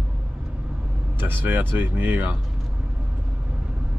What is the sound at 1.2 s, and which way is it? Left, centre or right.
Speech, right.